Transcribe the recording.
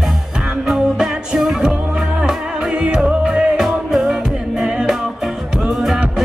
I know that you're gonna have it your way or nothing at all. But I